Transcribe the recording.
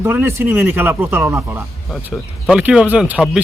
ধরনের সিনেমিনি খেলা, প্রতারণা করা। আচ্ছা, তাহলে কি ভাবছেন 26?